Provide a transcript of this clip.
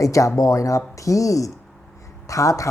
ไอจ่าบอยนะครับที่ ท้าท